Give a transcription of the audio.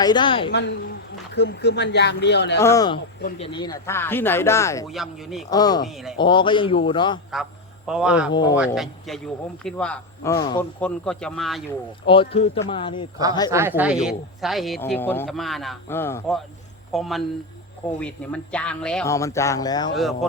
นได้ มันคือมันอย่างเดียวแหละ เออ คนจะนี้นะถ้า ที่ไหนได้ ปู่ยังอยู่นี่ก็อยู่นี่แหละ อ๋อก็ยังอยู่เนาะ ครับ เพราะว่า โอ้โห เพราะว่าจะอยู่ผมคิดว่า เออ คนก็จะมาอยู่ อ๋อคือจะมานี่ขอให้องค์ปู่อยู่ สาเหตุที่คนจะมานะ เออ เพราะพอมันโควิดเนี่ยมันจางแล้ว อ๋อมันจางแล้ว เออคน